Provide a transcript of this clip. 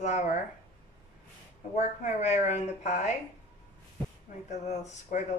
Flour. I work my way around the pie, make the little squiggle.